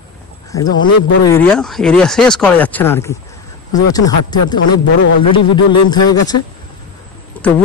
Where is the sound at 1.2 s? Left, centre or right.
Centre.